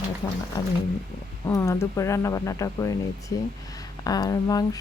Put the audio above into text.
এখন আমি দুপুর রান্না বান্নাটা করে নিচ্ছি। আর মাংস।